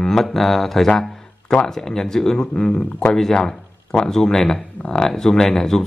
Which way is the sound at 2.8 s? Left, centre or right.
Left.